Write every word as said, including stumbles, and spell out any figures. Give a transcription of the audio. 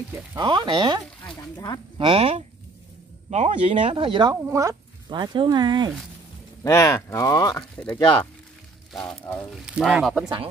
Đó nè. Ai cầm cho hết. Nè. Nó gì nè, thấy gì đâu, không hết. Bỏ xuống ai. Nè, đó, thì được chưa? Trời ơi, ba là tính sẵn.